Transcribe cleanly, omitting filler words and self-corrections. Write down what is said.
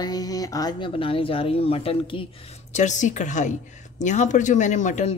रहे हैं। आज मैं बनाने जा रही हूँ मटन की चरसी कढ़ाई। यहाँ पर जो मैंने मटन